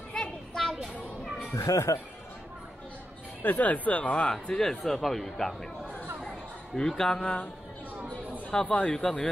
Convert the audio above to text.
在比较。哎，这很适合妈妈，这些很适合放鱼缸哎。鱼缸啊，它放在鱼缸里面。